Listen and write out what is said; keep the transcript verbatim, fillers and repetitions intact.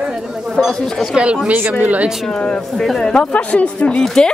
Jeg synes, der skal mega myldretid. Hvorfor synes du lige det?